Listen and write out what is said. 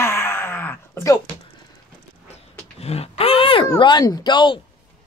Let's go. Ah, run, go.